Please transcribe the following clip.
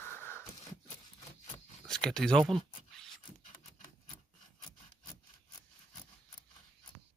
Let's get these open.